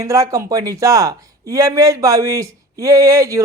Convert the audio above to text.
महिंद्रा कंपनीचा MH 22 AA.